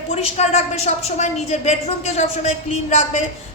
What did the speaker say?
পরিষ্কার রাখবে সবসময়, নিজের বেডরুমকে সবসময় ক্লিন রাখবে।